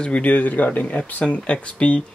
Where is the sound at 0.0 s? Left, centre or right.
Left.